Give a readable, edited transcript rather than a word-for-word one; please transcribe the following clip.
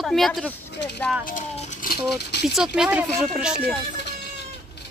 Метров. Да. Вот, 500 метров уже прошли.